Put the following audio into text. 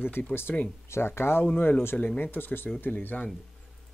De tipo string, o sea, cada uno de los elementos que estoy utilizando.